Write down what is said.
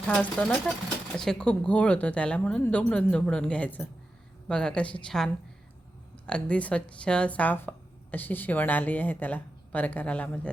असतो ना, तर असे खूप घोळ होतो त्याला, म्हणून दुमडून दुमडून घ्यायचं. बघा कशी छान अगदी स्वच्छ साफ अशी शिवण आली आहे त्याला परकराला म्हणजे.